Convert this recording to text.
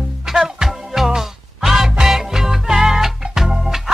Help me, y'all. I take you there.